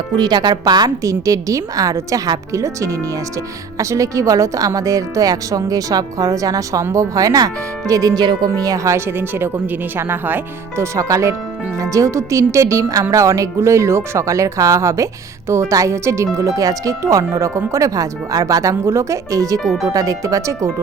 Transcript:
20 টাকার পান, 3টে ডিম আর হচ্ছে হাফ কিলো চিনি নিয়ে আসছে। আসলে কি বলো তো, আমাদের তো একসঙ্গে সব খরচ আনা সম্ভব হয় না, যেদিন যেরকম ইয়ে হয় সেদিন সেরকম জিনিস আনা হয়। তো সকালের যেহেতু 3টে ডিম, আমরা অনেকগুলোই লোক, সকালের খাওয়া হবে, তো তাই হচ্ছে ডিমগুলোকে আজকে একটু অন্যরকম করে ভাজবো। আর বাদামগুলোকে এই যে কৌটোটা দেখতে পাচ্ছে, কৌটো।